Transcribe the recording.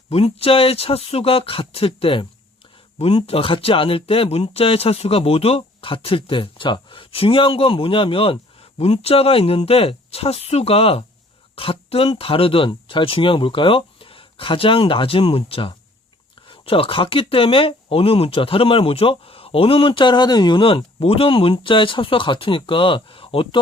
문자의 차수가 같을 때, 같지 않을 때, 문자의 차수가 모두 같을 때. 자, 중요한 건 뭐냐면 문자가 있는데 차수가 같든 다르든, 잘 중요한 건 뭘까요? 가장 낮은 문자. 자, 같기 때문에 어느 문자. 다른 말은 뭐죠? 어느 문자를 하는 이유는 모든 문자의 차수가 같으니까 어떤